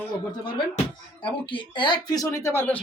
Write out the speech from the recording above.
সংগ্রহ করতে পারবেন এবং কি এক পিসও নিতে পারবেন।